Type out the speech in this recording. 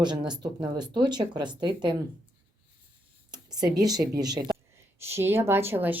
Кожен наступний листочок ростити все більше і більше. Ще я бачила,